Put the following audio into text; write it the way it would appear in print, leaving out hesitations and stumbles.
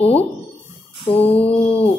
ఉ, ఊ.